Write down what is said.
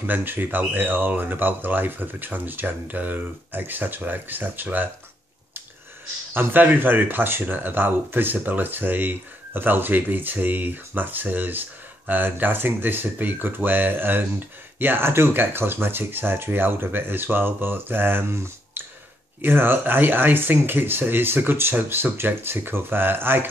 Documentary about it all and about the life of a transgender, etc., etc. I'm very, very passionate about visibility of LGBT matters, and I think this would be a good way. And yeah, I do get cosmetic surgery out of it as well, but you know, I think it's a good subject to cover. I